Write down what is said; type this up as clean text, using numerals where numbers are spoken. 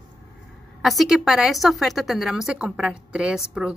Así que para esta oferta tendremos que comprar tres productos.